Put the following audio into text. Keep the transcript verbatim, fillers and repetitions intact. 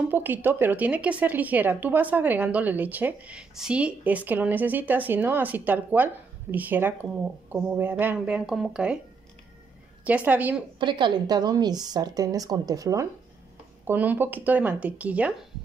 Un poquito, pero tiene que ser ligera. Tú vas agregándole leche si es que lo necesitas, si no, así tal cual, ligera como, como vean, vean, vean cómo cae. Ya está bien precalentado mis sartenes con teflón, con un poquito de mantequilla.